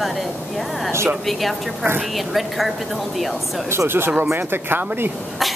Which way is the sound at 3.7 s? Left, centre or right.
Right.